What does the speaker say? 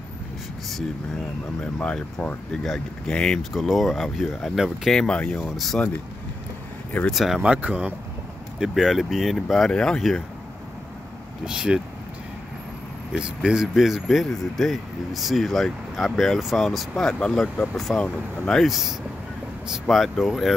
As you can see, man, I'm at Myerpark. They got games galore out here. I never came out here on a Sunday. Every time I come, there barely be anybody out here. This shit is busy, busy, busy today. You see, like, I barely found a spot. But I looked up and found a nice spot, though.